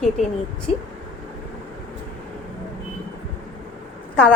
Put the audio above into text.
কেটে নিচ্ছি। তার।